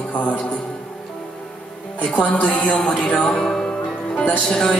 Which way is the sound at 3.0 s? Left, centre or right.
Left.